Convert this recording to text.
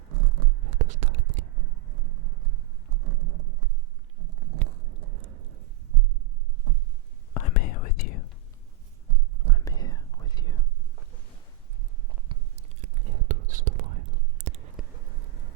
Ви достатні. I'm here with you. I'm here with you. Я тут з тобою.